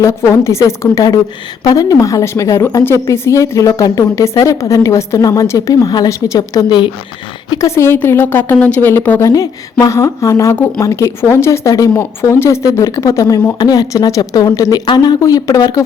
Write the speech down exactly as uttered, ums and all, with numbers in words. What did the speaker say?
Phone తీసేసుకుంటాడు. పదండి మహాలక్ష్మి గారు అని చెప్పి సిఐ త్రిలోక్ అంటూ ఉంటే, సరే పదండి వస్తున్నామని చెప్పి మహాలక్ష్మి చెప్తుంది. ఇక సిఐ త్రిలోక్ అక్కడి నుంచి వెళ్ళిపోగానే, మహా, ఆ నాగు మనకి ఫోన్ చేస్తాడేమో, ఫోన్ చేస్తే దొరికిపోతామేమో అని అర్చన చెప్తూ ఉంటుంది. ఆ నాగు ఇప్పటి వరకు.